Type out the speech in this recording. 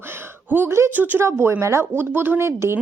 হুগলি চুঁচুড়া বইমেলা উদ্বোধনের দিন।